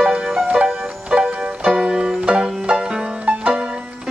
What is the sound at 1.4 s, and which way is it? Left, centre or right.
Music, centre.